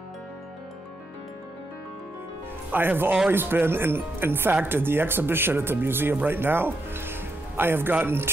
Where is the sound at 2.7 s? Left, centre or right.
Right.